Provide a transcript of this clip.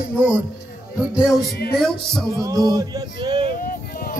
Senhor, do Deus meu Salvador.